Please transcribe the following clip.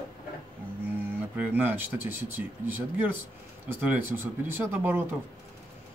На частоте сети 50 Гц составляет 750 оборотов.